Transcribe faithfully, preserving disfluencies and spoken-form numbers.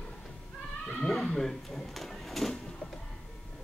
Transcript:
The movement.